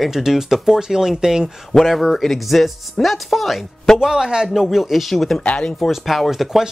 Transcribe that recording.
Introduced the Force healing thing, whatever, it exists, and that's fine. But while I had no real issue with them adding Force powers, the question